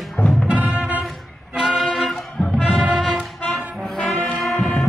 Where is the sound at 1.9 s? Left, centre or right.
Centre.